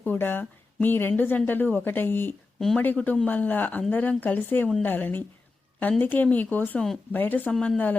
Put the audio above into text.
కూడా మీ రెండు జంటలు ఒకటయ్యి ఉమ్మడి కుటుంబంలా అందరం కలిసే ఉండాలని. అందుకే మీకోసం బయట సంబంధాల.